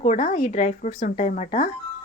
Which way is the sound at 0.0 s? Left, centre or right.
Left.